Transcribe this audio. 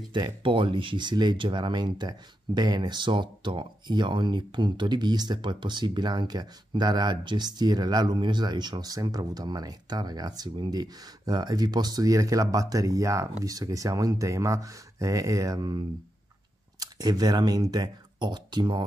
Pollici, si legge veramente bene sotto ogni punto di vista e poi è possibile anche andare a gestire la luminosità. Io ce l'ho sempre avuta a manetta, ragazzi, quindi e vi posso dire che la batteria, visto che siamo in tema, è veramente ottimo.